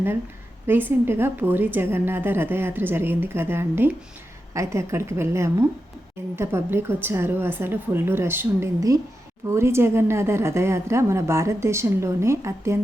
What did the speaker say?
రీసెంట్గా పూరి జగన్నాథ రథయాత్ర జరిగింది కదా అండి. అయితే అక్కడికి వెళ్ళాము. ఎంత పబ్లిక్ వచ్చారో అసలు, ఫుల్ రష్ ఉండింది. పూరి జగన్నాథ రథయాత్ర మన భారతదేశంలోనే అత్యంత